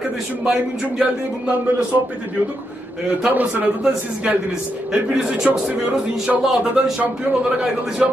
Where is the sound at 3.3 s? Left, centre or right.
Right.